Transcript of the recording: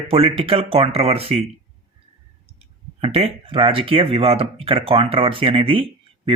Political controversy అంటే రాజకీయ వివాదం. ఇక్కడ కాంట్రవర్సీ అనేది.